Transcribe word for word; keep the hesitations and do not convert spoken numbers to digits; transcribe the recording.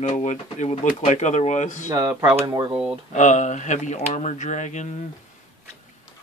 Know what it would look like otherwise. Uh, probably more gold. Uh, heavy armor dragon.